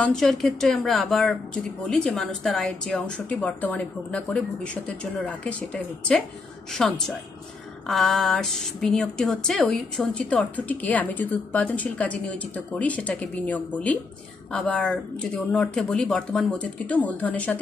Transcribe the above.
সঞ্চয়ের ক্ষেত্রে আমরা আবার যদি বলি যে মানুষ তার আয়ের যে অংশটি বর্তমানে ভোগ না করে ভবিষ্যতের জন্য রাখে সেটাই হচ্ছে সঞ্চয়। আর বিনিয়োগটি হচ্ছে ওই সঞ্চিত অর্থটিকে আমি যদি উৎপাদনশীল কাজে নিয়োজিত করি সেটাকে বিনিয়োগ বলি। আবার যদি অন্য অর্থে বলি, বর্তমান মজুতকৃত মূলধনের সাথে।